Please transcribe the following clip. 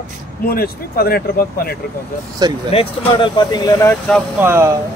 3 HP 18 ரூபாய்க்கு பண்ணிட்டு இருக்கோம் சார். சரிங்க sir. Next model பார்த்தீங்கன்னா சாப்.